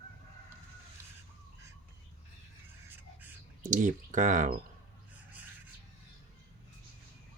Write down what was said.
29